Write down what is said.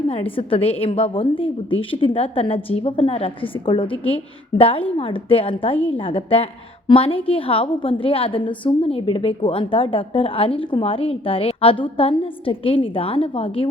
ನಡೆಸುತ್ತದೆ ಎಂಬ ಒಂದೇ ಉದ್ದೇಶದಿಂದ ತನ್ನ ಜೀವವನ್ನು ರಕ್ಷಿಸಿಕೊಳ್ಳೋದಕ್ಕೆ ದಾಳಿ ಮಾಡುತ್ತೆ ಅಂತ ಹೇಳಲಾಗತ್ತೆ. ಮನೆಗೆ ಹಾವು ಬಂದರೆ ಅದನ್ನು ಸುಮ್ಮನೆ ಬಿಡಬೇಕು ಅಂತ ಡಾಕ್ಟರ್ ಅನಿಲ್ ಕುಮಾರ್ ಹೇಳ್ತಾರೆ. ಅದು ತನ್ನಷ್ಟಕ್ಕೆ ನಿಧಾನವಾಗಿ.